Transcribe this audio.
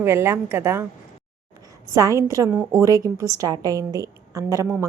వెళ్ళాం కదా. సాయంత్రము ఊరేగింపు స్టార్ట్ అయింది. అందరము.